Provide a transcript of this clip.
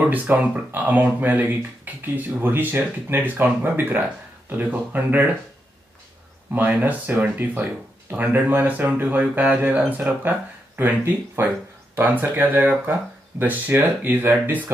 Discount amount में लेगी कि वही शेयर कितने डिस्काउंट में बिक रहा है। तो देखो 100 माइनस 75, तो 100 माइनस 75 क्या आ जाएगा आंसर आपका 25। तो आंसर क्या आ जाएगा आपका, the share is at discount.